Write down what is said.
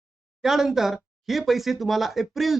त्यानंतर हे पैसे तुम्हाला एप्रिल